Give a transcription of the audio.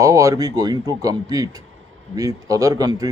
How are we going to compete with other countries?